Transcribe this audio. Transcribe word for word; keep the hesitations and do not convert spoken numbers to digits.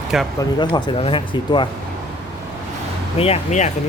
ครับ ตอนนี้ก็ถอดเสร็จแล้วนะฮะสี่ตัว ไม่ยากไม่ยากตัวนี้